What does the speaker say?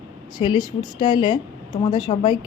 Shelley's food স্টাইলে তোমাদের সবাইকে।